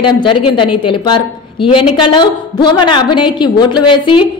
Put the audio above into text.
జరిగిందని తెలిపారు. ఈ ఎన్నికల్లో భూమన అభినయ్కి ఓట్లు వేసి